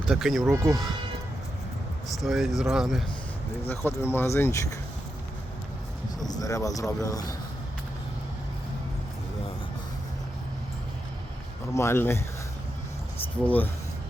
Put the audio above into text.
Так кінь в руку стоїть з рогами. І заходимо в магазинчик. Все з дерева зроблено. Да. Нормальний. Стволи.